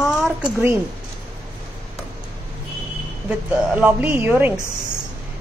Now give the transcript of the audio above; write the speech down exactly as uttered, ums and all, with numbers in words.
Dark green with lovely earrings.